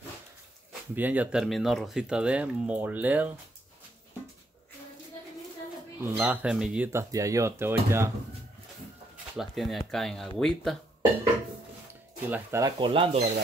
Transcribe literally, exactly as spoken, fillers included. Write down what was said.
Bien, ya terminó Rosita de moler las semillitas de ayote. Hoy ya las tiene acá en agüita y las estará colando, ¿verdad?